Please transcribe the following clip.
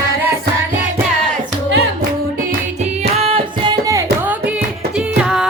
દર્શને જાશું. મોદીજી આવશે ને યોગીજી.